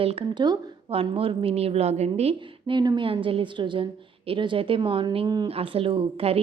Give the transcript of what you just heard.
Welcome to one more mini vlog అండి. నేను మీ అంజలి సృజన్. ఈరోజు అయితే మార్నింగ్ అసలు కర్రీ.